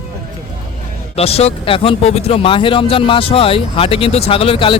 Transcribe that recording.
দর্শক, এখন পবিত্র মাহে রমজান মাস হয়, হাটে কিন্তু ছাগলের কালেকশন।